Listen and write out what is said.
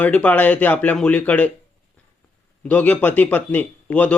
बर्डीपाडा येथे आपल्या मुलीकडे दोघे पती पत्नी व.